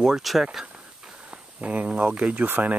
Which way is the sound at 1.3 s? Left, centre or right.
Right.